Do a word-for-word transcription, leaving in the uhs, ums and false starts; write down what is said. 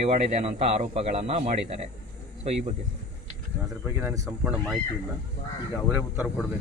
ಕೈವಾಡ ಇದೆ ಅನ್ನೋಂಥ ಆರೋಪಗಳನ್ನು ಮಾಡಿದ್ದಾರೆ. ಸೊ ಈ ಬಗ್ಗೆ ಸರ್? ಅದ್ರ ಬಗ್ಗೆ ನನಗೆ ಸಂಪೂರ್ಣ ಮಾಹಿತಿ ಇಲ್ಲ. ಈಗ ಅವರೇ ಉತ್ತರ ಕೊಡಬೇಕು.